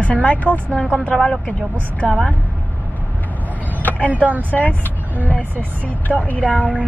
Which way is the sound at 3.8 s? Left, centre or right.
Left.